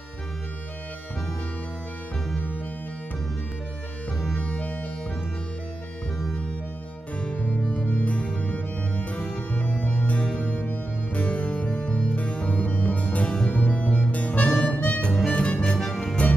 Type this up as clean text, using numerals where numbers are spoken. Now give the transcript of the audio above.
(no speech)